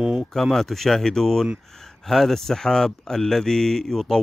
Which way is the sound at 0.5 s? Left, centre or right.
Centre.